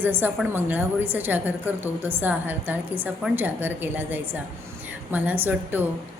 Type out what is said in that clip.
जसं आपण मंगळागौरीचा जागर करतो तसा हरताळकेचा पण जागर केला जायचा. मला असं वाटतं.